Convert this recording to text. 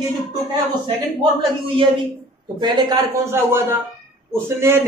ये जो टुक है वो सेकंड फॉर्म लगी हुई है अभी, तो पहले कार्य कौन सा हुआ था, उसने।